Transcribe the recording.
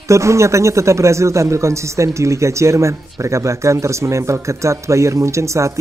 Dortmund nyatanya tetap berhasil tampil konsisten di Liga Jerman. Mereka bahkan terus menempel ketat Bayern Munchen saat